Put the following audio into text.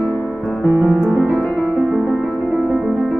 (no speech)